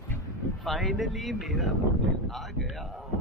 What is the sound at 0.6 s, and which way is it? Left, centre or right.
Speech, centre.